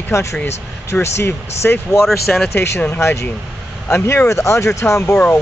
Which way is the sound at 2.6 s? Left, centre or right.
Left.